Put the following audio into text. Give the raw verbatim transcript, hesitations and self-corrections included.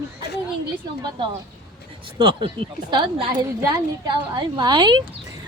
Anong English ng bato? Stone. Stone, dahil dyan, ikaw ay may